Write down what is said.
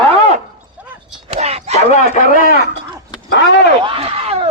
కర్ర కర్ర.